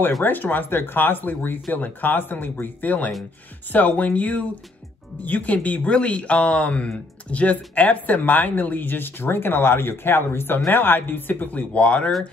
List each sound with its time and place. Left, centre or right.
0.2 s speech: left